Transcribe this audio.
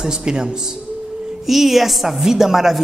Respiramos. E essa vida maravilhosa.